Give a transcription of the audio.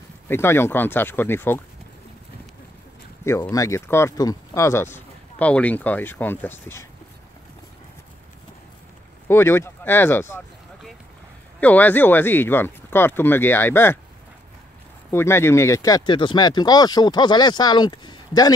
Itt nagyon kancáskodni fog. Jó, megjött Kartum, azaz. Paulinka és Contest is. Úgy, ez az. Jó, ez így van. Kartum mögé állj be. Úgy megyünk még egy kettőt, azt mehetünk. Alsó út, haza leszállunk. Deni.